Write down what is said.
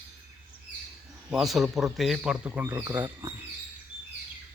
வாசல் புறத்தையே பார்த்து கொண்டிருக்கிறார்.